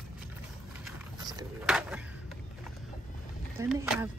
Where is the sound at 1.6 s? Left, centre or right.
Centre.